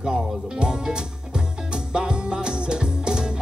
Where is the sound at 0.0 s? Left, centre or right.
Centre.